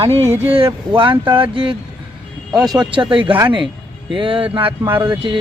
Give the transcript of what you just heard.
आणि हे जे वाहनतळात जी अस्वच्छता, ही घाण आहे, हे नाथ महाराजाची.